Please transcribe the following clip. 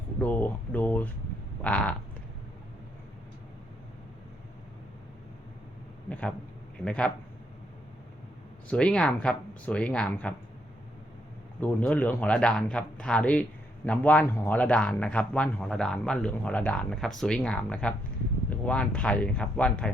ดู นะครับเห็นไหมครับ สวยงามครับสวยงามครับ ดูเนื้อเหลืองหอระดานครับทาด้วยน้ำว่านหอระดานนะครับว่านหอระดานว่านเหลืองหอระดานนะครับ สวยงามนะครับหรือว่านไผ่นะครับว่านไผ่